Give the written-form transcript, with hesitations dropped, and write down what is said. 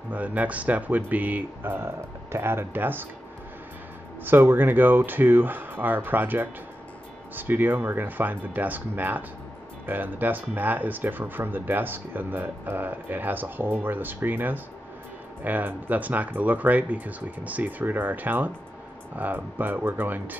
The next step would be to add a desk. So we're going to go to our project studio and we're going to find the desk mat. And the desk mat is different from the desk in that it has a hole where the screen is. And that's not going to look right because we can see through to our talent. But we're going